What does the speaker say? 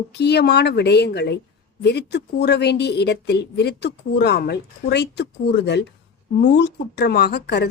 முக்கியமான விடயங்களை விரித்துக் கூறவேண்டிய இடத்தில் விரித்துக் கூறாமல் குறைத்துக் கூறுதல் நூல் குற்றமாகக்.